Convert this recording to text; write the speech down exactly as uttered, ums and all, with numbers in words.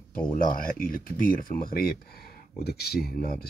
طوله، عائلة كبير في المغرب وداك الشيء. هنا. بدا.